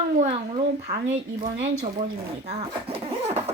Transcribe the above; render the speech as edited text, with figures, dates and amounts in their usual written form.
모양으로 반을 이번엔 접어줍니다.